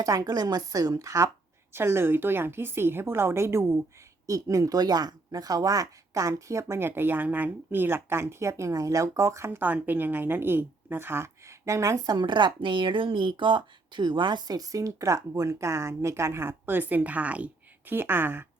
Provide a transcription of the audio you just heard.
อาจารย์ก็เลยมาเสริมทับเฉลยตัวอย่างที่ 4 ให้พวกเราได้ดูอีกหนึ่งตัวอย่างนะคะว่าการเทียบบัญญัติไตรยางศ์นั้นมีหลักการเทียบยังไง แล้วก็ขั้นตอนเป็นยังไงนั่นเองนะคะ ดังนั้นสำหรับในเรื่องนี้ก็ถือว่าเสร็จสิ้นกระบวนการในการหาเปอร์เซนไทล์ที่ R